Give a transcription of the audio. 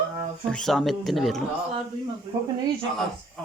Hüsamettin'i verelim. Koku ne yiyecek?